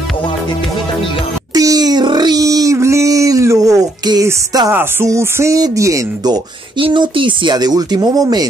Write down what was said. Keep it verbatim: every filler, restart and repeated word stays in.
O a que te meta mi gamba. Terrible lo que está sucediendo. Y noticia de último momento.